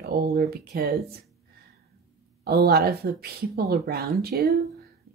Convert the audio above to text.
Older because a lot of the people around you,